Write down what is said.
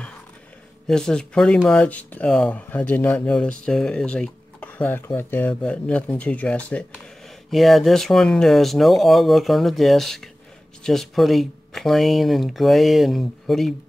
This is pretty much, oh, I did not notice there is a crack right there, but nothing too drastic. Yeah, this one, there's no artwork on the disc. It's just pretty plain and gray and pretty